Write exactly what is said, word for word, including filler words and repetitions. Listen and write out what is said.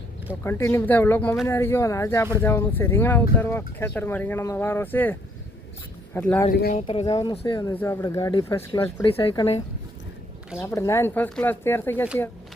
તો કન્ટિન્યુ બધા વ્લોગમાં બન્યા રહીજો. અને આજે આપણે જવાનું છે રીંગણા ઉતારવા. ખેતરમાં રીંગણાનો વારો છે, એટલે આ રીંગણા ઉતારવા જવાનું છે. અને જો આપણે ગાડી ફર્સ્ટ ક્લાસ પડી છે કણે, અને આપણે nine first class તૈયાર થઈ ગયા છીએ.